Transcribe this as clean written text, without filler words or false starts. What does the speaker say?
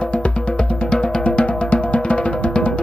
(no speech)